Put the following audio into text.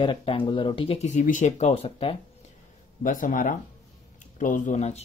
Rectangular हो, ठीक है, किसी भी शेप का हो सकता है, बस हमारा क्लोज होना चाहिए।